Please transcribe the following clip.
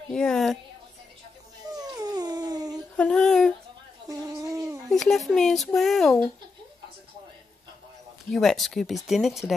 Yeah. I know. He's left me as well. You ate Scooby's dinner today.